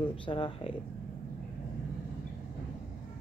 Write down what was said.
بصراحة يعني.